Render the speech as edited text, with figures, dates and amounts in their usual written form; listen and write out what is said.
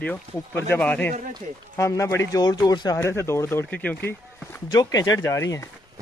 ऊपर जब आ रहे हैं हम ना बड़ी जोर जोर से आ रहे थे दौड़ दौड़ के, क्योंकि जोकें चढ़ जा रही हैं।